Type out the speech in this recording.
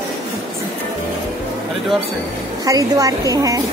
हरिद्वार से। हरिद्वार के हैं।